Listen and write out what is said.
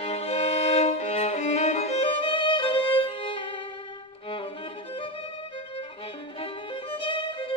(no speech)